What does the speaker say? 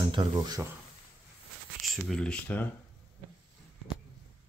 Sanitar qovşaq. İkisi birlikdə.